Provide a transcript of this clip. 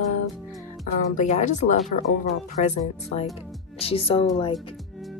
But yeah, I just love her overall presence. Like, she's so like